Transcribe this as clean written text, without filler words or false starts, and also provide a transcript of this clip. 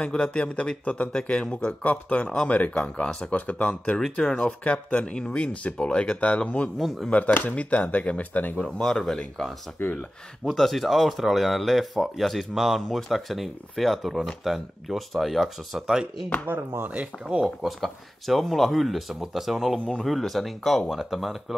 En kyllä tiedä, mitä vittua tämän tekee muka Captain American kanssa, koska tämä on The Return of Captain Invincible, eikä täällä mun ymmärtääkseni mitään tekemistä niin kuin Marvelin kanssa kyllä. Mutta siis australialainen leffa, ja siis mä oon muistaakseni featuroinut tämän jossain jaksossa, tai en varmaan ehkä oo, koska se on mulla hyllyssä, mutta se on ollut mun hyllyssä niin kauan, että mä en kyllä.